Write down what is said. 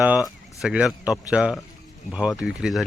सगळ्यात टॉपच्या भावात विक्री झाली.